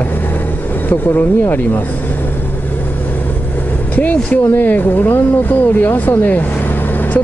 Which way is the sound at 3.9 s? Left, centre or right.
Left.